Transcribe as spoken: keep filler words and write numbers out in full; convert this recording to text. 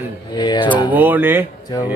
Iya. Jawa nih. Jawa.